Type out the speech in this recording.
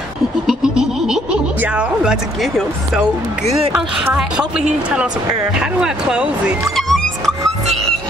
You all, I'm about to get him so good. I'm hot. Hopefully he turn on some air. How do I close it? It's closing.